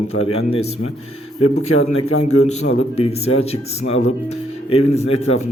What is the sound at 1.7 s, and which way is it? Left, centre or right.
Speech, left.